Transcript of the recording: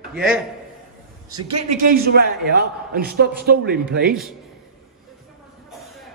Yeah? So get the geezer out here and stop stalling, please.